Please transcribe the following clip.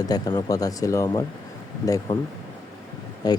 দেখানোর কথা ছিল আমার। দেখুন।